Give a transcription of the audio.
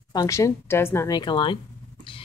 function does not make a line.